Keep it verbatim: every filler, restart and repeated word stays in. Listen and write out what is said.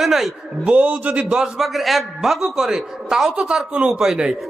নাই, বউ যদি দশ ভাগের এক ভাগও করে তাও তো তার কোনো উপায় নাই।